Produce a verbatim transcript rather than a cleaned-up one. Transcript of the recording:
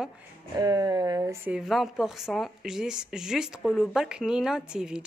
C'est vingt pour cent juste juste قولوا برك نينا تي في.